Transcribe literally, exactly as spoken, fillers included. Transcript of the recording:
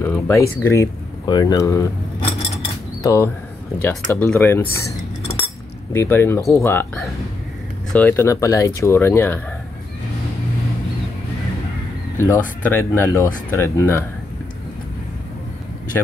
Ng vice grip or ng to adjustable wrench, hindi pa rin makuha. So ito na pala itsura niya. Lost thread na lost thread na.